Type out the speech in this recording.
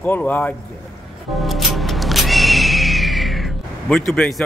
Colo Águia. Muito bem,